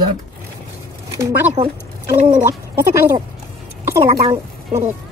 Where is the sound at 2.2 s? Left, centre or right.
Centre.